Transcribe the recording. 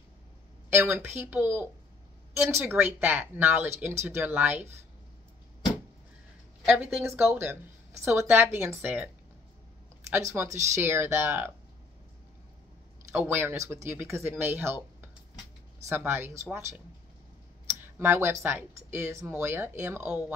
And when people integrate that knowledge into their life, everything is golden. So with that being said, I just want to share that awareness with you because it may help somebody who's watching. My website is Moya, Moya.